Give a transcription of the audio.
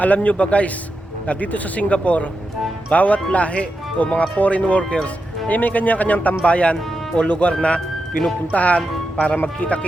Alam nyo ba guys, na dito sa Singapore, bawat lahi o mga foreign workers ay may kanya-kanyang tambayan o lugar na pinupuntahan para magkita.